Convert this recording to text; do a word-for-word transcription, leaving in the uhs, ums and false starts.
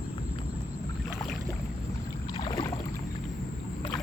(no speech)